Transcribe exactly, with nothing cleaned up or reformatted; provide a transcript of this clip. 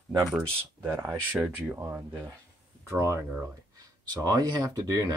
numbers that I showed you on the drawing earlier. So all you have to do now